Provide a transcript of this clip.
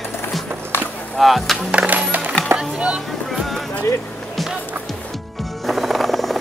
Alright.